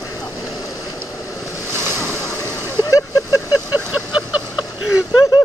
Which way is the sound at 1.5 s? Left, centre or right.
Left.